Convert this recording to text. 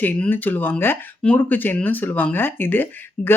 Chain சொல்லுவாங்க, முறுக்கு chain சொல்லுவாங்க. இது.